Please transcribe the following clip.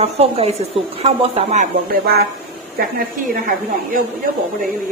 โครงไก่สิสุกเข้าบ่สามารถบอกได้ว่าจากนาทีนะคะ พี่น้องเยอะบอกบ่ได้อีหลี